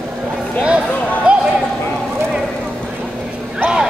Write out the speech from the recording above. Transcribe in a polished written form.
Left, up.